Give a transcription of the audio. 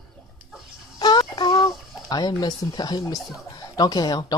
Ow, ow. I am missing. I am missing. Don't kill. Don't.